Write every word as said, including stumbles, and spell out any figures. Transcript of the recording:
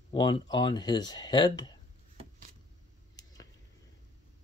One on his head.